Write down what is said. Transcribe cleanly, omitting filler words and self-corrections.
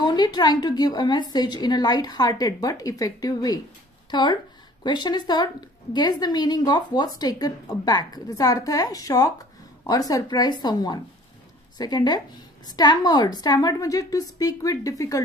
Only trying to give a message in a light hearted but effective way. Third question is third, guess the meaning of was taken aback. त्याचा अर्थ आहे shock or surprise someone. Second आहे स्टॅमर्ड. स्टॅमर्ड म्हणजे to speak with difficulty.